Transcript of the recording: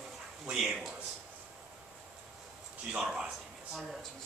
Leanne was. She's on our vice team, yes. I got you.